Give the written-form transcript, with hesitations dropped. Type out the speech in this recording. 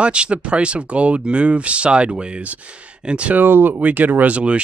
Watch the price of gold move sideways until we get a resolution.